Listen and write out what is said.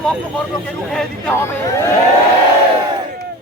অপকর্মকে রুখে দিতে হবে।